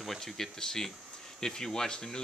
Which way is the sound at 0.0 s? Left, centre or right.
Centre.